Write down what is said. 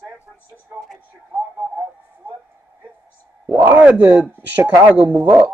Why did Chicago move up?